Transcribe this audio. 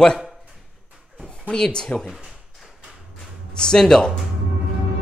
What? What are you doing? Cindel.